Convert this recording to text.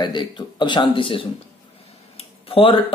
देख तो अब शांति से सुन। फॉर।